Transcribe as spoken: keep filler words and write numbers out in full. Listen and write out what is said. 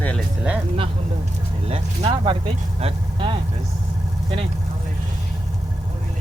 এসেছিলেন? না। না, বাড়িতেই। হ্যাঁ। কেনে?